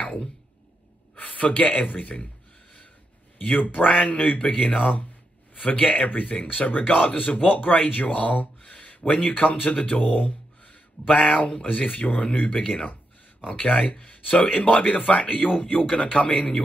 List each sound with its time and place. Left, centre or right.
0.0 s a sound: left
1.9 s a man's voice: left
3.3 s a man's voice: left
16.2 s a man's voice: left